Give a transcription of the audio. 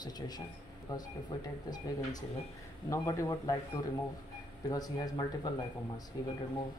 Situation, because if we take this big incision, nobody would like to remove, because he has multiple lipomas. He will remove.